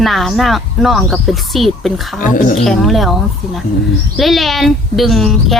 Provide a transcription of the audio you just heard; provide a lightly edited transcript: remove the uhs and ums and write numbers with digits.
หน้าน้องก็เป็นซีดเป็นขาวเป็นแข็งแล้วจังซี่นะ เลยแลนดึงแข